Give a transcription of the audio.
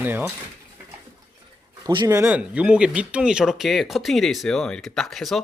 네요. 보시면은 유목의 밑둥이 저렇게 커팅이 돼 있어요. 이렇게 딱 해서.